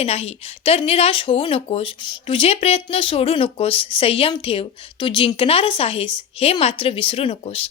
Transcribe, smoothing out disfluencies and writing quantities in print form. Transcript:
नाही तर निराश होऊ नकोस. तुझे प्रयत्न सोडू नकोस. संयम ठेव. तू जिंकणारच आहेस हे मात्र विसरू नकोस.